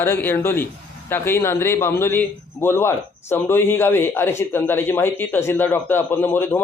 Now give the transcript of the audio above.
एरंडोली, टाकळी, नांद्रे, बामनोली, बोलवाड, समडोई ही गावे आरक्षित करण्यात आल्याची माहिती तहसीलदार डॉक्टर अपर्णा मोरे.